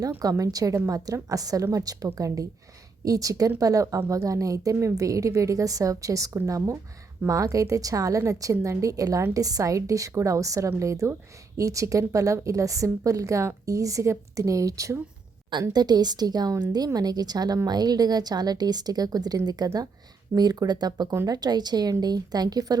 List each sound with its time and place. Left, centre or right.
0.2 s a woman's voice: right
15.7 s a woman's voice: right